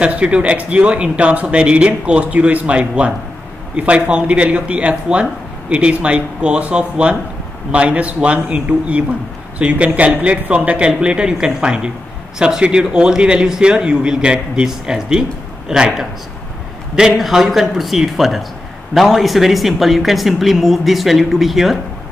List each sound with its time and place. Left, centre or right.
0.0 s a man's voice: centre
17.2 s speech: centre